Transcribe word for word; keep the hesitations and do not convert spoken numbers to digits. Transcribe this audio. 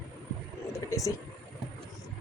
మూత పెట్టేసి.